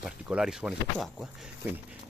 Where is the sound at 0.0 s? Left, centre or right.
Centre.